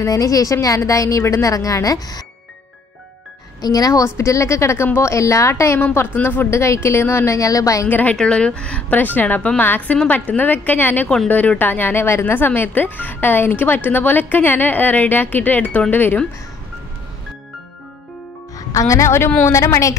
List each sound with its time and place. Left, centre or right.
0.0 s a woman's voice: left
3.6 s a woman's voice: left
6.2 s speech: left
6.5 s a woman's voice: left
7.9 s speech: left
18.7 s a woman's voice: left